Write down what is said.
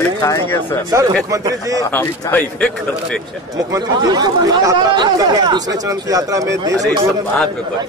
खाएंगे sir. Sir मुख्यमंत्री जी हम तो ये करते हैं। मुख्यमंत्री जी यात्रा कर रहे हैं, दूसरे चरण की यात्रा में देश अरे सब बाद में।